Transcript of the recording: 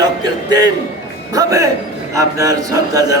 কৃত্রিম ভাবে আপনার শ্রদ্ধা।